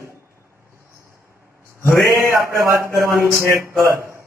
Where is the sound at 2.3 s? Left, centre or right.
Right.